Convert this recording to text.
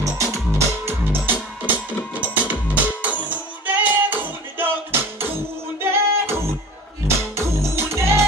Cool down, cool me down, cool down, cool, cool down.